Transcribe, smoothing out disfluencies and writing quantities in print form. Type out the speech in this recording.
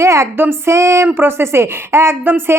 একদম সেম প্রসেসে, একদম সেম।